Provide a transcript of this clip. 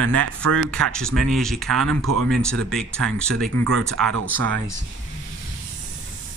A net through, catch as many as you can and put them into the big tank so they can grow to adult size.